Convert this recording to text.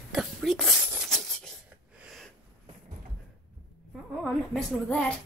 The freak? Uh-oh, I'm not messing with that.